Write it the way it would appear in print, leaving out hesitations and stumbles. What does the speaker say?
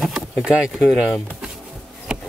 A guy could.